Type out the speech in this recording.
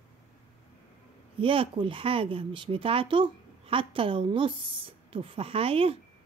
ياكل حاجة مش بتاعته حتى لو نص تفاحية.